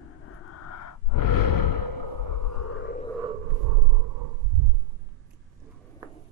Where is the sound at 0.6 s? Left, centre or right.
Left.